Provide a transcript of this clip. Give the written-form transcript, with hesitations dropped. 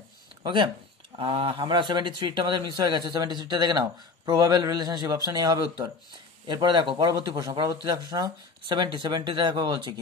ওকে, আমরা 73টা আমাদের মিস হয়ে গেছে, 73টা দেখে নাও, probable relationship, option A হবে উত্তর। এরপরে দেখো পরবর্তী প্রশ্ন, পরবর্তী প্রশ্ন 70তে দেখো বলছে কি।